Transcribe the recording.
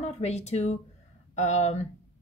Not ready to.